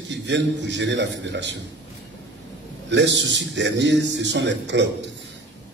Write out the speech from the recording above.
Qui viennent pour gérer la fédération, les soucis derniers, ce sont les clubs.